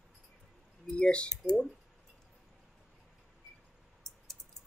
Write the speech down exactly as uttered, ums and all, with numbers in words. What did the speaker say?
V S Code.